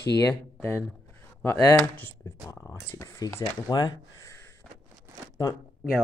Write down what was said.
Here, then right there, just move my Arctic figs out the way. Don't, yeah,